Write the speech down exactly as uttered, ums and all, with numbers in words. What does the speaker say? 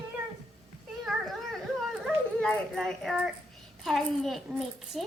Palette mix.